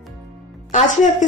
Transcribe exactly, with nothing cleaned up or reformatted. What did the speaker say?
आज मैं आपके